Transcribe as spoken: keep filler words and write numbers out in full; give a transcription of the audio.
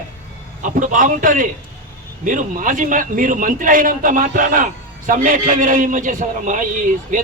అప్పుడు బాగుంటుంది. మీరు మాజీ మ- మీరు మంత్రి అయినంత మాత్రాన సమ్మె ఎట్లా విరమింపజేశారమ్మా ఈ?